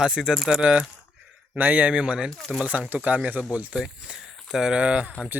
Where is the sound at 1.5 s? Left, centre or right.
Right.